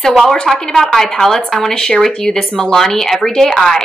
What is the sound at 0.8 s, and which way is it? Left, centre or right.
A woman's voice, centre.